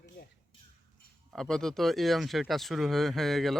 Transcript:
আপাতত এই অংশের কাজ শুরু হয়ে গেল।